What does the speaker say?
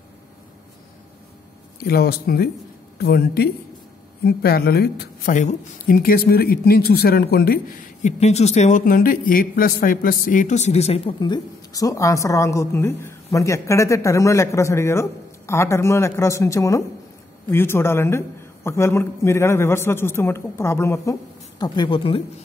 ఇలా వస్తుంది, 20 in parallel with 5. In case మీరు ఇటు నుంచి చూసారనుకోండి, ఇటు నుంచి చూస్తే ఏమవుతుందంటే 8 + 5 + 8 సిరీస్ అయిపోతుంది. So answer wrong అవుతుంది. మనకి ఎక్కడైతే టెర్మినల్ అక్రాస్ అడిగారో ఆ టెర్మినల్ అక్రాస్ నుంచి మనం వ్యూ చూడాలండి. ఒకవేళ మనకి మీరు కనుక రివర్స్లో చూస్తే మటుకు ప్రాబ్లం మొత్తం తప్పైపోతుంది.